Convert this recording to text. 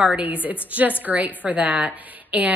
Parties. It's just great for that. And